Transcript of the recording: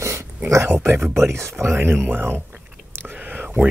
I hope everybody's fine and well.